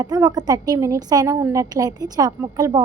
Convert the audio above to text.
ఒక 30 మినిట్స్ అయినా ఉన్నట్లయితే చేప ముక్కలు.